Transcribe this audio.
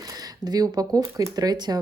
Дві упаковки, третя.